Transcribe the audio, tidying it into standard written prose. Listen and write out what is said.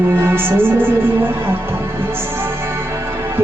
Saudi Arabia 47.